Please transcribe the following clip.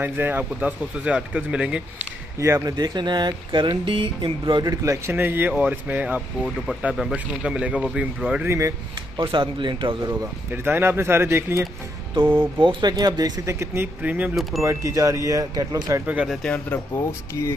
हैं, आपको 10 खूबसूरत से आर्टिकल्स मिलेंगे। ये आपने देख लेना है, करंडी एम्ब्रॉयडर्ड कलेक्शन है ये, और इसमें आपको दुपट्टा बेम्बर शिफॉन का मिलेगा, वो भी एम्ब्रॉयडरी में, और साथ में प्लेन ट्राउज़र होगा। ये डिज़ाइन आपने सारे देख लिए। तो बॉक्स पैकिंग आप देख सकते हैं कितनी premium look provide की जा रही है। कैटलॉग साइड पे कर देते हैं और तरफ बॉक्स की।